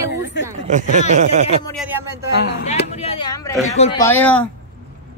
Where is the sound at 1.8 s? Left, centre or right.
Centre.